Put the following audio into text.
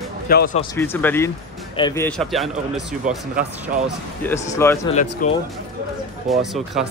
Hier House of Sweets in Berlin. Ey, ich hab die 1 Euro Mystery Box, dann raste ich aus. Hier ist es, Leute, let's go. Boah, ist so krass.